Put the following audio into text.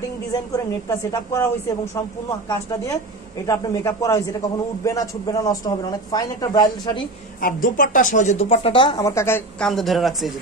Design করে নেটটা set up করা হয়েছে এবং সম্পূর্ণ কাজটা দিয়ে এটা আপনি মেকআপ করা হয়েছে। এটা কখনো উঠবে না, ছুটবে না, নষ্ট হবে না। অনেক ফাইন একটা ব্রাইডাল শাড়ি। আর দোপাট্টা সহজে, দোপাট্টাটা আমার কাকা কান্দে ধরে রাখছে, এই যে।